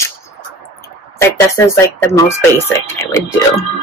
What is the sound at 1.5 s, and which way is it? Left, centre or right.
Speech, centre.